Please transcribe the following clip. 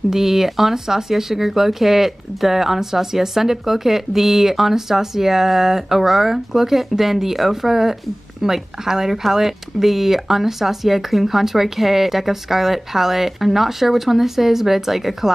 The Anastasia Sugar Glow Kit, the Anastasia Sundip Glow Kit, the Anastasia Aurora Glow Kit, then the Ofra like highlighter palette, the Anastasia Cream Contour Kit, Deck of Scarlet palette. I'm not sure which one this is, but it's like a